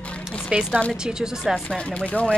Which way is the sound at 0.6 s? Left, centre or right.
Left.